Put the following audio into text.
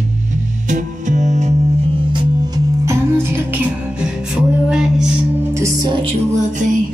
I'm not looking for your eyes to search you what they.